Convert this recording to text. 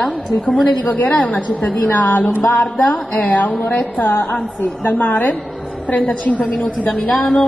Il comune di Voghera è una cittadina lombarda, è a un'oretta, anzi dal mare, 35 minuti da Milano,